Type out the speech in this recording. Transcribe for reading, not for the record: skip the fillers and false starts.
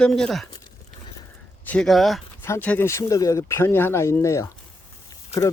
힘듭니다. 제가 산책이 힘들고 여기 편이 하나 있네요. 그래도.